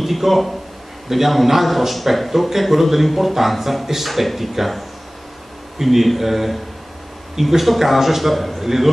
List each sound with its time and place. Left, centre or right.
0.0 s a man's voice: centre